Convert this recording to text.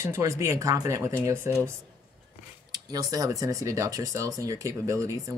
Towards being confident within yourselves. You'll still have a tendency to doubt yourselves and your capabilities and